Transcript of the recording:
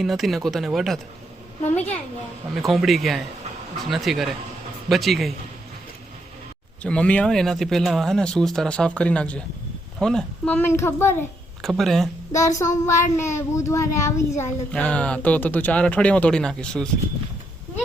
નથી નકો તને વઢત. મમ્મી ક્યાં ગયા? મમ્મી ખોંભડી ગયા હે, નથી ઘરે, બચી ગઈ. જો મમ્મી આવે ને એનાથી પહેલાં હે ને શૂઝ તારા સાફ કરી નાખજે, હો ને? મમ્મીને ખબર હે. ખબર હે? દર સોમવાર ને બુધવારે આવી જ હાલત. હા, તો તું 4 અઠવાડિયામાં તોડી નાખીશ શૂઝ.